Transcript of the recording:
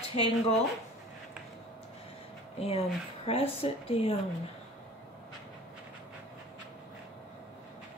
Rectangle and press it down.